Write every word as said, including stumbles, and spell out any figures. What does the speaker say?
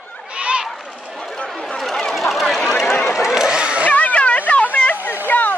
刚刚有人在我面前死掉。